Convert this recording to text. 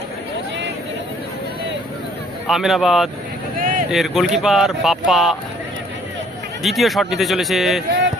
আমিনাবাদ এর গোলকিপার বাপ্পা দ্বিতীয় শট নিতে চলেছে।